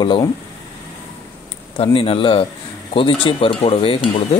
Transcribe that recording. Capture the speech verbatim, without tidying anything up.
கொள்ளவும். தண்ணி நல்லா கொதித்து பருப்போட வேகும் பொழுது.